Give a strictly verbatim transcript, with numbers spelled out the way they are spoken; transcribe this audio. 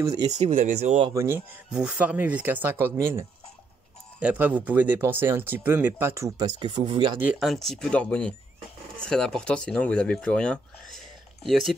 Et si vous avez zéro Orbonnier, vous farmez jusqu'à cinquante mille. Et après vous pouvez dépenser un petit peu, mais pas tout, parce qu'il faut que vous gardiez un petit peu d'Orbonnier. C'est très important, sinon vous n'avez plus rien. Et aussi